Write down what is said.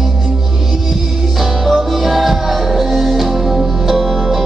The keys on the island.